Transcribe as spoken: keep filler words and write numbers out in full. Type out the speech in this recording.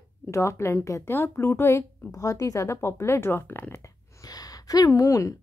Dwarf planet कहते हैं। और प्लूटो एक बहुत ही ज़्यादा popular dwarf planet है। फिर मून।